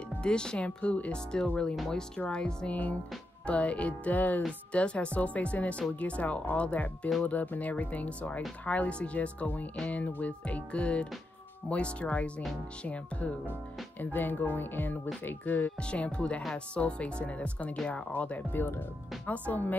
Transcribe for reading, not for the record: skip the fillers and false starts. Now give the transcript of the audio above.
This shampoo is still really moisturizing, but it does have sulfates in it, so it gets out all that buildup and everything. So I highly suggest going in with a good moisturizing shampoo and then going in with a good shampoo that has sulfates in it that's going to get out all that buildup. Also